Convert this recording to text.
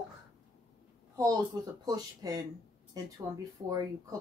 Holes with a push pin into them before you cook.